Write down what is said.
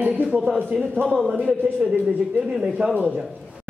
Potansiyeli tam anlamıyla keşfedebilecekleri bir mekan olacak.